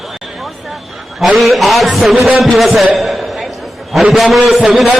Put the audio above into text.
आणि आज संविधान दिवस आहे आणि त्यामुळे संविधान.